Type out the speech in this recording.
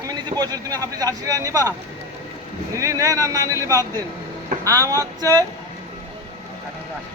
আমি নিজে বসে, তুমি আপনি 80 টাকা নিবা, নিলে নেন আর না নিলে বাদ দেন। আম হচ্ছে।